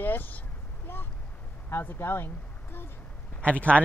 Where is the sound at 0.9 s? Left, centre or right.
Left.